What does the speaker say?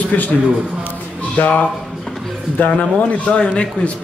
Uspješni ljudi, da nam oni daju neku.